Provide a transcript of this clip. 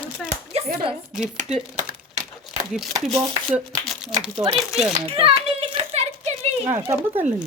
Gift box അത് തുറക്കുകയാണ് കേട്ടോ. ആ, കമ്പത്തല്ലേ.